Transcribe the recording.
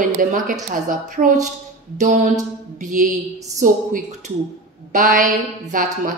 When the market has approached, don't be so quick to buy that market.